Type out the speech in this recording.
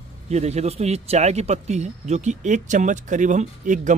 ये देखिए दोस्तों, ये चाय की पत्ती है जो कि एक चम्मच करीब हम एक